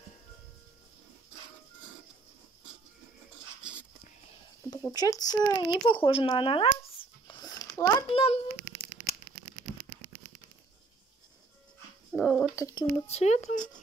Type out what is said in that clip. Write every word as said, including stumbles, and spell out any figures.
Получается, не похоже на ананас. Ладно. Да, вот таким вот цветом.